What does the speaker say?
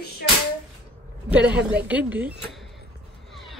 Sure. Better have that good good.